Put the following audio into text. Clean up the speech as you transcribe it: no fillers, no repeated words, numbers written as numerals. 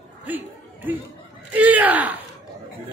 Iya.